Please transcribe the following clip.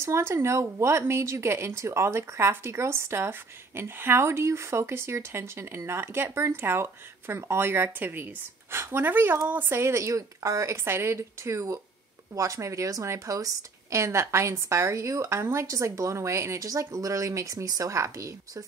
Just want to know what made you get into all the Crafty Girl stuff and how do you focus your attention and not get burnt out from all your activities? Whenever y'all say that you are excited to watch my videos when I post and that I inspire you, I'm like just like blown away, and it just like literally makes me so happy. So